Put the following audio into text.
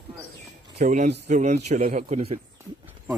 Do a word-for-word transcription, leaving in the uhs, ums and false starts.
Thurland's, Thurland's trailer couldn't fit.